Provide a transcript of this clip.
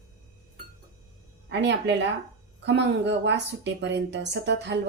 आणि आपल्याला खमंग वास सुटेपर्यंत सतत हलवत.